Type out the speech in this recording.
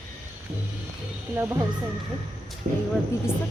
Club house आहे इथे. ते वरती दिसतं.